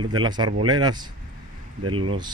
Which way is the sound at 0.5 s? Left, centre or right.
Right.